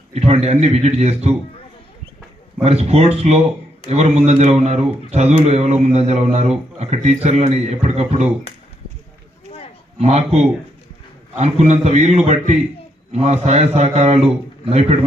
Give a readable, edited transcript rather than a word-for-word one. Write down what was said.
ఇటువంటి అన్ని విజిట్ చేస్తూ మరి స్పోర్ట్స్లో ఎవరు ముందంజలో ఉన్నారు, చదువులో ఎవరు ముందంజలో ఉన్నారు, అక్కడ టీచర్లని ఎప్పటికప్పుడు మాకు అనుకున్నంత వీలును బట్టి మా సహాయ సహకారాలు నవీపేట.